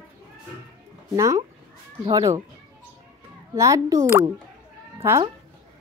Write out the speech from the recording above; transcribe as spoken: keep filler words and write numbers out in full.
নাও, ধরো লাড্ডু খাও।